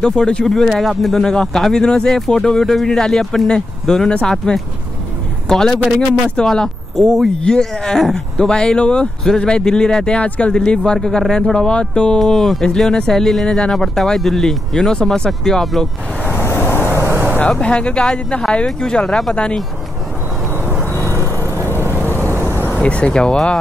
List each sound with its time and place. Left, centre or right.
0.0 s speech: centre
7.0 s speech: centre
12.2 s speech: centre
15.6 s speech: centre
16.3 s vehicle: left
17.0 s vehicle: right
17.5 s speech: left
20.9 s vehicle: left
22.8 s speech: left